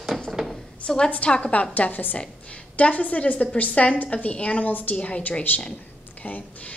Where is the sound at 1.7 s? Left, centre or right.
Left.